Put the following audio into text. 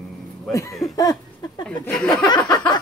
Webpage.